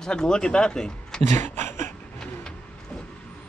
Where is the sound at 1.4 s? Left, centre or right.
Left.